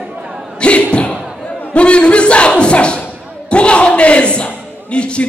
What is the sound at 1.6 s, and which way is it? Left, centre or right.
Speech, left.